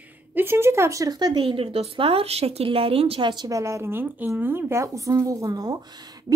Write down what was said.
Üçüncü tapşırıqda deyilir dostlar, şəkillərin çərçivələrinin eni və uzunluğunu.